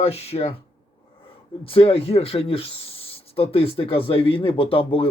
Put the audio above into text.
Краще. Це гірше, ніж статистика за війни, бо там були.